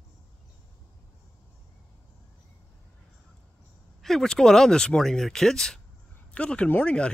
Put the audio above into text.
Hey, what's going on this morning there, kids? Good looking morning out